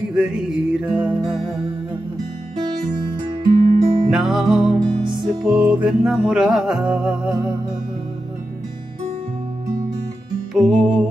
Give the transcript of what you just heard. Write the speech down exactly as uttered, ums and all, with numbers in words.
Oliveira. Não se pode namorar. Por